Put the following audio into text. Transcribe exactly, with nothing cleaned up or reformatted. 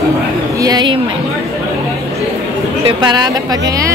E aí, mãe? Preparada pra ganhar?